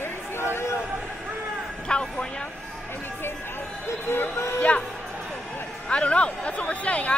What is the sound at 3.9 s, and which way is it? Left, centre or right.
Speech, left.